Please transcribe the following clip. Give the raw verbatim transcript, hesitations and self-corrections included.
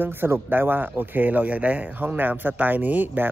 สรุปได้ว่าโอเค เราอยากได้ห้องน้ำสไตล์นี้แบบ